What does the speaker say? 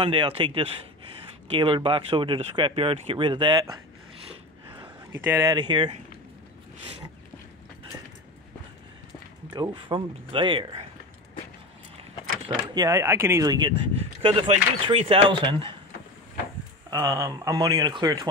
Monday I'll take this Gaylord box over to the scrapyard, get rid of that. Get that out of here. Go from there. So yeah, I can easily get, because if I do 3,000, I'm only going to clear